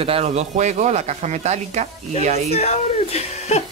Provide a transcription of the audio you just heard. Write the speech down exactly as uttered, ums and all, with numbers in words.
Trae los dos juegos, la caja metálica y ahí...